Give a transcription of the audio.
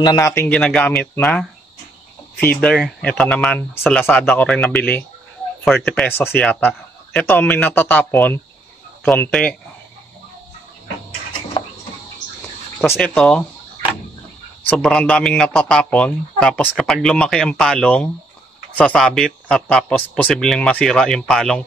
Na natin ginagamit na feeder. Ito naman, sa Lazada ko rin nabili. 40 pesos yata. Ito, may natatapon. Konti. Tapos ito, sobrang daming natatapon. Tapos kapag lumaki ang palong, sasabit at tapos posibleng masira yung palong.